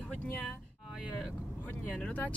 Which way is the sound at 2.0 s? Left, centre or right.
Centre.